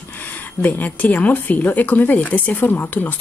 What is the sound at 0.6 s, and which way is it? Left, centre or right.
A woman's voice, left.